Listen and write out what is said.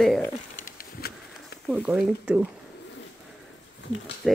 There. We're going to.